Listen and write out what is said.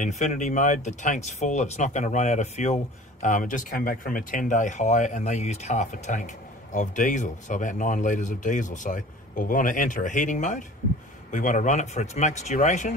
Infinity mode, the tank's full, it's not going to run out of fuel. It just came back from a 10-day hire and they used half a tank of diesel, so about 9 litres of diesel. So we want to enter a heating mode. We want to run it for its max duration.